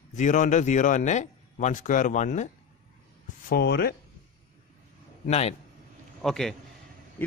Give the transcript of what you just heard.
സീറോന്റെ zero തന്നെ, 1 square 1, 4, 9. Okay.